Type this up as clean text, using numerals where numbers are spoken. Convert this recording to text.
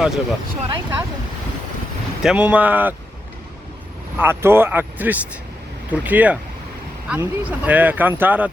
Acaba? Chorar em casa? Tem uma ator, atriz Turquia. Atriz da É, cantora.